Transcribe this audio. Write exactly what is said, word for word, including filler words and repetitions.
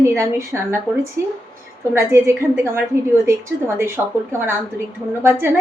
নিরামিষ রান্না করেছি। তোমরা যে যেখান থেকে আমার ভিডিও দেখছো, তোমাদের সকলকে আমার আন্তরিক ধন্যবাদ জানাই।